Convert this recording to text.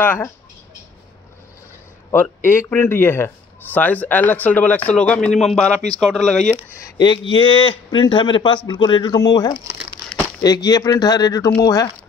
है और एक प्रिंट ये है। Size L XL double XL होगा, मिनिमम 12 पीस का ऑर्डर लगाइए। एक ये प्रिंट है मेरे पास, बिल्कुल ready to move है। एक ये प्रिंट है, ready to move है।